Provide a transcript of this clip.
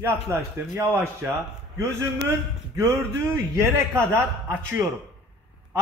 Yaklaştım yavaşça. Gözümün gördüğü yere kadar açıyorum.